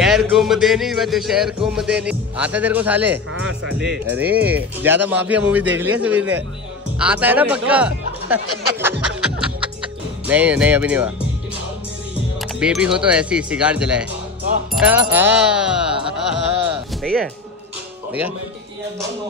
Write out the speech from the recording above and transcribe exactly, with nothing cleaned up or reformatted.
शहर घूम देनी बस शहर घूम देनी। आता तेरे को साले? हाँ साले। अरे ज्यादा माफिया मूवी देख लिया समीर ने, आता है ना पक्का? नहीं नहीं अभी नहीं हुआ। बेबी हो तो ऐसी सिगार जलाए। सही है, ठीक है।